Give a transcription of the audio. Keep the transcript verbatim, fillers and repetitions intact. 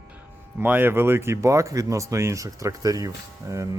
Має великий бак відносно інших тракторів. Е,